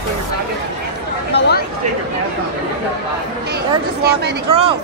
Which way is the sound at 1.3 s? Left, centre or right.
Left.